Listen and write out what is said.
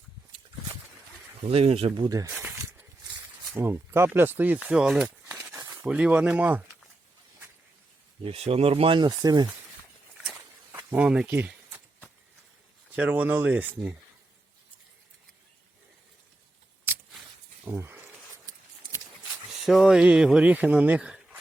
Коли він вже буде? Вон, капля стоїть, все, але поліва нема. І все нормально з цими. Вон які червонолисні. О. Все, і горіхи на них.